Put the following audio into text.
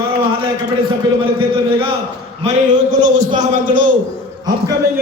గౌరవ ఆలయ కమిటీ సభ్యులు మరి చేతుల మీదుగా మరి యువకులు ఉత్సాహవంతులు అప్కమింగ్.